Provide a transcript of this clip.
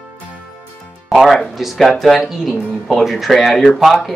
Alright, you just got done eating. You pulled your tray out of your pocket.